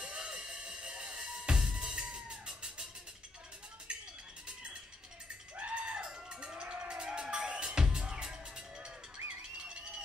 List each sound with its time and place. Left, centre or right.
0.0 s music: right
5.6 s a sound: right
6.9 s music: right